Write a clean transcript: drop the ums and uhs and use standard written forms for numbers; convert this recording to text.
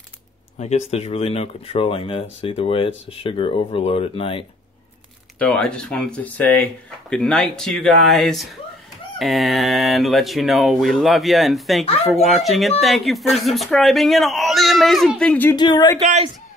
I guess there's really no controlling this. Either way, it's a sugar overload at night. So I just wanted to say good night to you guys and let you know we love you and thank you for watching and thank you for subscribing and all the amazing things you do, right guys?